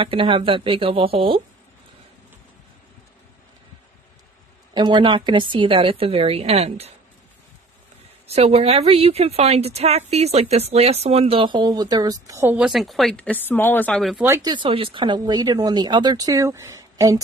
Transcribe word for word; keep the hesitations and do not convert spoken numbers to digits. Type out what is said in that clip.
Not gonna have that big of a hole, and we're not gonna see that at the very end. So wherever you can find to tack these, like this last one, the hole, there was the hole wasn't quite as small as I would have liked it, so I just kind of laid it on the other two and